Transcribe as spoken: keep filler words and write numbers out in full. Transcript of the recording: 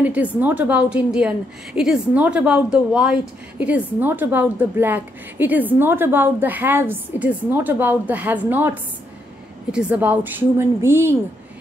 It is not about Indian. It is not about the white. It is not about the black. It is not about the haves. It is not about the have-nots. It is about human being.